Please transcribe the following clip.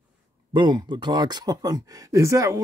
Boom, the clock's on. Is that